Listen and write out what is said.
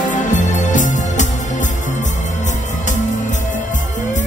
(no speech)